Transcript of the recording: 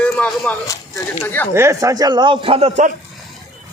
माग माग. ए संजय, लाव खांदा, चल.